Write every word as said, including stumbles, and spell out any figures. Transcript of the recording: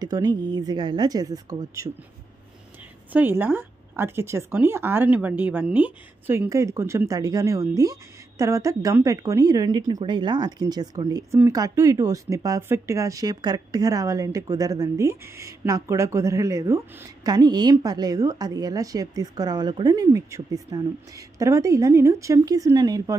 వీటితోనే ఈజీగా ఇలా చేసేసుకోవచ్చు. సో ఇలా అతికిచ్చేసుకొని ఆరనివ్వండి ఇవన్నీ. సో ఇంకా ఇది కొంచెం తడిగానే ఉంది. తర్వాత గమ్ పెట్టుకొని రెండింటిని కూడా ఇలా అతికించేసుకోండి. సో మీకు అటు ఇటు వస్తుంది, పర్ఫెక్ట్గా షేప్ కరెక్ట్గా రావాలంటే కుదరదండి, నాకు కూడా కుదరలేదు, కానీ ఏం పర్లేదు, అది ఎలా షేప్ తీసుకురావాలో కూడా నేను మీకు చూపిస్తాను. తర్వాత ఇలా నేను చమ్కీస్ ఉన్న నెయిల్ పాలిష్.